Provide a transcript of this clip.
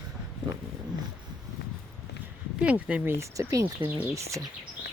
No. Piękne miejsce, piękne miejsce.